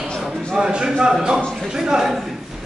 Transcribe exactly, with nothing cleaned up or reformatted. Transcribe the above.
Schön gerade, komm, schön gerade.